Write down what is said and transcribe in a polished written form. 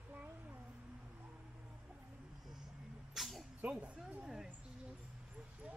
Gesundheit.